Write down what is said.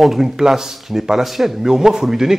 Une place qui n'est pas la sienne, mais au moins, il faut lui donner.